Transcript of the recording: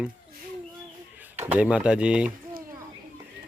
જય માતાજી.